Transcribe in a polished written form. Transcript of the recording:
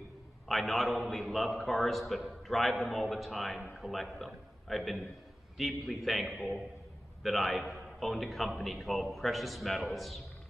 I not only love cars, but drive them all the time, collect them. I've been deeply thankful that I've owned a company called Precious Metals.